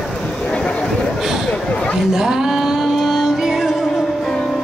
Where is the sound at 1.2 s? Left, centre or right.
Centre.